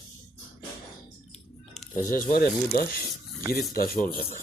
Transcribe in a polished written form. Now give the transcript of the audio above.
Esas var ya bu taş Girit taşı olacak.